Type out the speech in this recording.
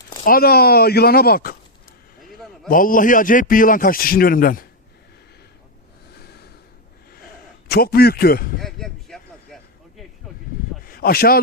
Ana yılana bak. Vallahi acayip bir yılan kaçtı şimdi önümden. Çok büyüktü. Gel gel, bir şey yapmaz, gel. Aşağı.